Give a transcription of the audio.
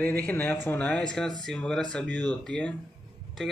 ये देखिए नया फ़ोन आया है, इसके अंदर सिम वगैरह सब यूज़ होती है, ठीक है।